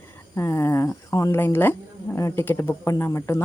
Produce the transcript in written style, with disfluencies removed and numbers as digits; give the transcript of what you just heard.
ஆன்லைனில் ticket book பண்ணால் மட்டும்தான்.